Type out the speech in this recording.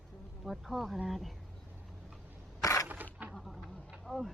ปวดข้อขนาด